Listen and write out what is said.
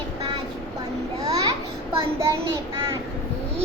5 15, 15 ને 5 20.